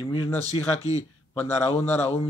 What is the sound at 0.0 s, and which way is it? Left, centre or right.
Speech, centre.